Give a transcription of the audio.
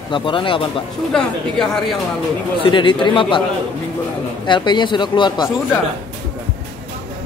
Laporannya kapan, Pak? Sudah 3 hari yang lalu. Sudah diterima, Pak? Minggu lalu. LP-nya sudah keluar, Pak? Sudah.